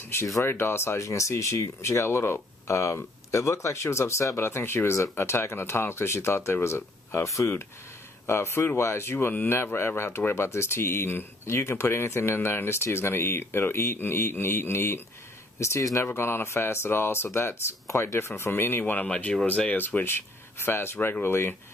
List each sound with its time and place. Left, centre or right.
0.5 s speech: left
1.0 s speech: left
2.7 s speech: left
8.3 s speech: left
9.3 s speech: left
9.6 s speech: left
15.6 s speech: left
16.1 s speech: left
19.0 s speech: centre; by 21.5 s left